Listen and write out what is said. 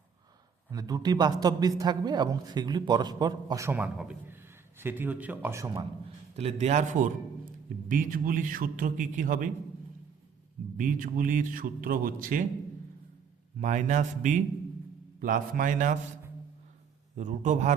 মানে দুটি বাস্তব বীজ থাকবে এবং সেগুলি পরস্পর অসমান হবে, সেটি হচ্ছে অসমান। তাহলে দেয়ারফোর বীজগুলির সূত্র কি কি হবে? বীজগুলির সূত্র হচ্ছে minus b plus minus root over।